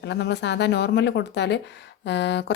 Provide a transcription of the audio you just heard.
അല്ല, നമ്മൾ സാധാ നോർമൽ കൊടുത്താൽ.